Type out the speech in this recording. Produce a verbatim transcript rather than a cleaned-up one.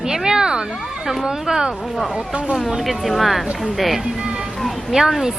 밀면 저 뭔가 뭔가 어떤 건 모르겠지만 근데 면.